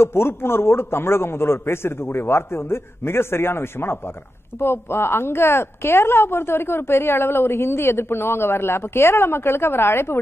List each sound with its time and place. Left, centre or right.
0.0 s a woman's voice: left